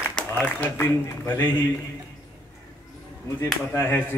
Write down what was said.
आज का दिन भले ही मुझे पता है।